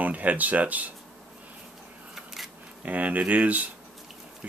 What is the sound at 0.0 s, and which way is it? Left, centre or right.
Speech, right.